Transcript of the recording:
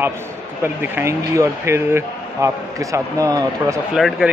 आपको पहले दिखाएंगी और फिर आपके साथ ना थोड़ा सा फ्लर्ट करेंगी।